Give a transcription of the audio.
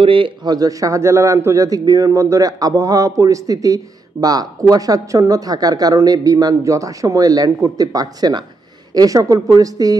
হযরত শাহজালাল আন্তর্জাতিক বিমানবন্দরে আবহাওয়া পরিস্থিতি বা কুয়াশাচ্ছন্ন থাকার কারণে বিমান যথাসময়ে ল্যান্ড করতে পারছে না। এ সকল পরিস্থিতি।